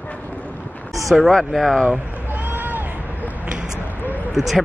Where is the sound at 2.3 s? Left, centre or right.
Right.